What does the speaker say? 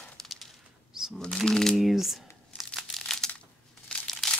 Some of these.